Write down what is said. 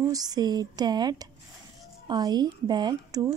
Say that I beg to.